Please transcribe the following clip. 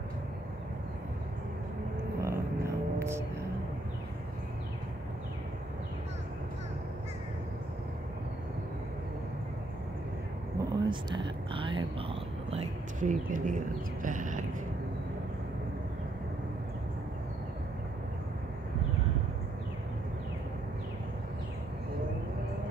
Whoa, now what's that? What was that eyeball like 3 videos back?